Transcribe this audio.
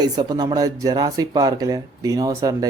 അപ്പം നമ്മുടെ ജുറാസിക് പാർക്കിലെ ഡിനോസറിന്റെ